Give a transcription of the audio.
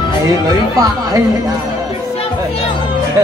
係女花，哎呀！